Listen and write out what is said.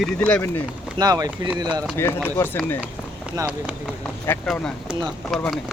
Free দিলাইবেন নে? না ভাই, ফিরে দিলে আর বিয়ে শাদী করছেন নে? না, বিয়ে শাদী করি না। একটাও না? না। করবা নে?